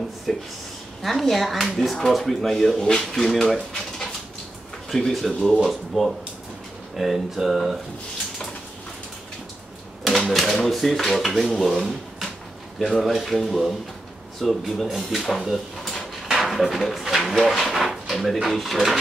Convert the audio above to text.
6. I'm here, I'm here. This crossbreed 9-year-old female, right? 3 weeks ago was bought, and the diagnosis was ringworm, generalized ringworm. So given antifungal tablets and wash and medication.